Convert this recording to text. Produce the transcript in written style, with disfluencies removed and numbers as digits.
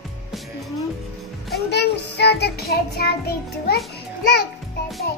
And then show the kids how they do it. Look,